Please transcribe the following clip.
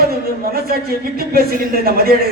மனசாட்சியை விட்டு பேசுகின்ற இந்த மதிய.